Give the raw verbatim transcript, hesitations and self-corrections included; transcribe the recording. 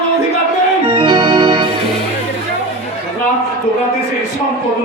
অধিকার নেই। তোরা তোরা দেশের সম্পদ।